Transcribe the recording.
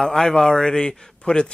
I've already put it